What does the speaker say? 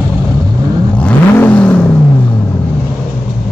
(no speech)